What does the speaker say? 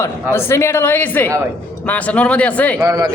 হ্যাঁ ভাই। Semi adult হয়ে গেছে। হ্যাঁ ভাই। মাশাআল্লাহ, নরমাদি আছে। নরমাদি।